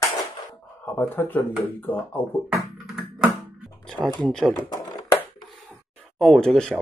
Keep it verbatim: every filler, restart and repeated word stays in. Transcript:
好吧，它这里有一个 output，插进这里。哦，我这个小。